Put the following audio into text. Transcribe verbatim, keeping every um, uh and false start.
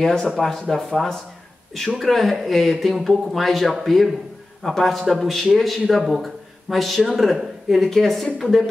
Essa parte da face. Shukra é, tem um pouco mais de apego à parte da bochecha e da boca. Mas Chandra, ele quer, se puder.